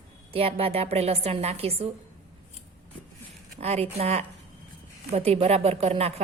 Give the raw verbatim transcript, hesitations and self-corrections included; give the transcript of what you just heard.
ત્યારબાદ આપણે લસણ નાખીશું. આ રીતના બધી બરાબર કરી નાખવા.